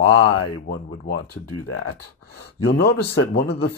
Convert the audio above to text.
Why one would want to do that. You'll notice that one of the